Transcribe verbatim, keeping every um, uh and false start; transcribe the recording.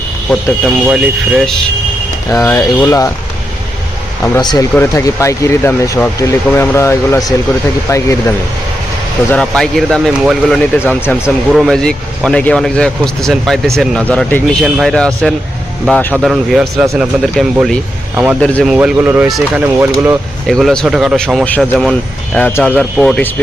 প্রত্যেকটা মোবাইলই ফ্রেশ। এগুলা আমরা সেল করে থাকি পাইকারি দামে। সোহাগ টেলিকমে আমরা এগুলা সেল করে থাকি পাইকারি দামে। তো যারা পাইকারি দামে মোবাইলগুলো নিতে চান, স্যামসাং গুরু ম্যাজিক অনেকে অনেক জায়গায় খুঁজতেছেন, পাইতেছেন না। যারা টেকনিশিয়ান ভাইরা আছেন বা সাধারণ ভিউয়ার্সরা আছেন, আপনাদেরকে আমি বলি, আমাদের যে মোবাইলগুলো রয়েছে এখানে, মোবাইলগুলো এগুলো ছোটোখাটো সমস্যা, যেমন চার্জার পোর্ট।